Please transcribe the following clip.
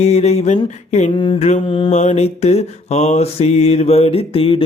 இறைவன் என்றும் அனைத்து ஆசீர்வதித்திடுவார்.